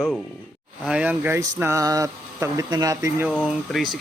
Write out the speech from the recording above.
Go! Ayan guys, natakbit na natin yung 360.